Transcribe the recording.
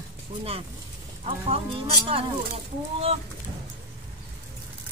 คุณน่ะ เอาของดีมาต้อนลูกเนี่ยปู่